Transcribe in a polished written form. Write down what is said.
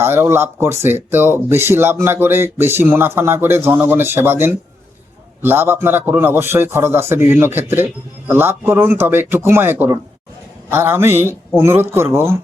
তারাও লাভ করছে। তো বেশি লাভ না করে, বেশি মুনাফা না করে জনগণের সেবা দিন। লাভ আপনারা করুন, অবশ্যই খরচ আছে বিভিন্ন ক্ষেত্রে, লাভ করুন, তবে একটু কমায় করুন। আর আমি অনুরোধ করব।